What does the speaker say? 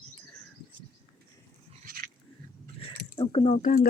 നമുക്ക് നോക്കാം.